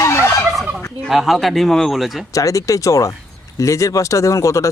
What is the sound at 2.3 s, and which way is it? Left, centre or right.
Speech, left.